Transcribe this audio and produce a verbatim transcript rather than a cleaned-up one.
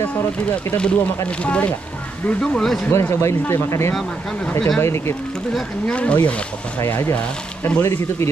Sorot juga. Kita berdua makan di situ boleh nggak? Duduk boleh sih. Boleh cobain di situ ya makan ya. Makan, saya cobain dikit. Tapi saya kenyang. Oh iya nggak apa-apa, saya aja. Kan boleh di situ video.